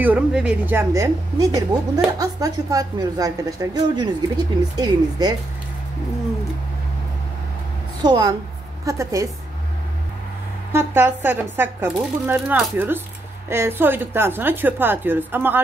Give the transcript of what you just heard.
Diyorum ve vereceğim de. Nedir bu? Bunları asla çöpe atmıyoruz arkadaşlar. Gördüğünüz gibi hepimiz evimizde soğan, patates, hatta sarımsak kabuğu. Bunları ne yapıyoruz? Soyduktan sonra çöpe atıyoruz. Ama